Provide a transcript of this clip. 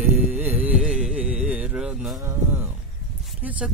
हेर न। के छ?